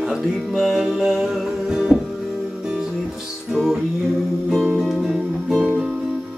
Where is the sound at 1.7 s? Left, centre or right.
Centre.